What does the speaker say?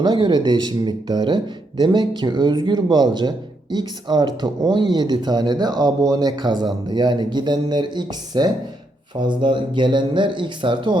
Buna göre değişim miktarı, demek ki Özgür Balcı x artı 17 tane de abone kazandı. Yani gidenler x ise fazla gelenler x artı